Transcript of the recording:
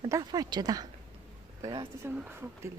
Da, face, da. Păi asta seamănă cu fructele.